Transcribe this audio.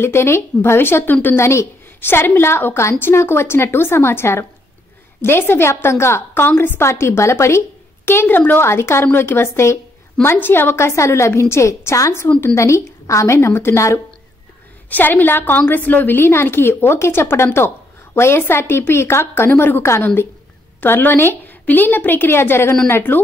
వెళితేనే భవిష్యత్తుంటుందని షర్మిల ఒక అంచనాకు వచ్చినట్టు సమాచారం. దేశవ్యాప్తంగా కాంగ్రెస్ పార్టీ బలపడి కేంద్రంలో అధికారంలోకి వస్తే మంచి అవకాశాలు లభించే ఛాన్స్ ఉంటుందని ఆమె నమ్ముతున్నారు. షర్మిల కాంగ్రెస్లో విలీనానికి ఓకే చెప్పడంతో వైఎస్ఆర్టీపీ ఇక కనుమరుగు కానుంది. త్వరలోనే విలీన ప్రక్రియ జరగనున్నట్లు.